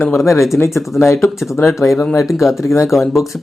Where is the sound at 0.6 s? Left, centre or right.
Left.